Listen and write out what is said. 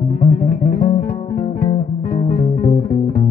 (no speech)